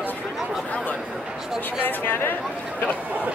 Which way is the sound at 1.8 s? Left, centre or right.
Left.